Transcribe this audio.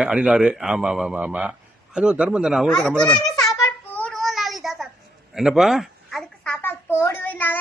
அணிலாறு. ஆமாம் ஆமாம் ஆமாம் ஆமாம், அது ஒரு தர்மம் தானே அவங்களுக்கு, நம்ம தானே. சாப்பாடு போடுவோம், இதான் சாப்பிடுவோம். என்னப்பா? அதுக்கு சாப்பாடு போடுவேன்.